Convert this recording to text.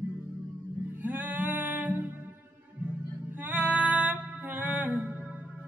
Hey, hey, hey.